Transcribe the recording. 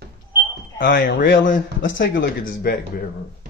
Iron railing. Let's take a look at this back bedroom.